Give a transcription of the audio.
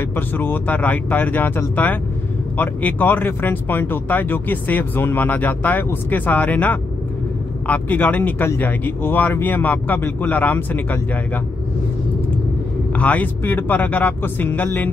Wiper शुरू होता है, राइट टायर जहाँ चलता है, और एक और रेफरेंस पॉइंट होता है जो कि सेफ जोन माना जाता है, उसके सहारे ना आपकी गाड़ी निकल जाएगी, ORVM आपका बिल्कुल आराम से निकल जाएगा। हाई स्पीड पर अगर आपको सिंगल लेन